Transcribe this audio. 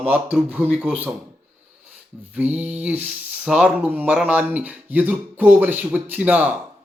మాతృభూమి కోసం 1000 సార్లు మరణాన్ని ఎదుర్కోవలసి వచ్చినా.